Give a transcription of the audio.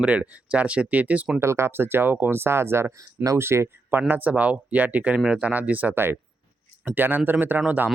Umred 433 quintal कापसाची आवक होऊन 6,950चा भाव या ठिकाणी मिळताना दिसत आहे. त्यानंतर मित्रांनो,